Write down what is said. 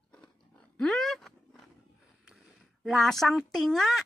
Lasang tinga.